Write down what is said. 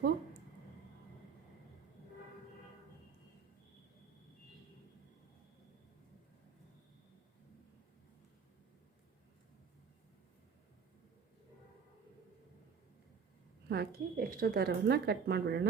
ಹಾಕಿ extra ದಾರವನ್ನು cut ಮಾಡಿಬಿಡೋಣ.